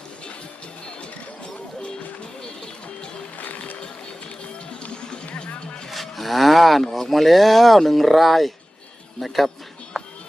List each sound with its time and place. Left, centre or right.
1.8 s music: left
3.3 s music: left
4.7 s music: left
5.9 s speech: centre
10.0 s music: centre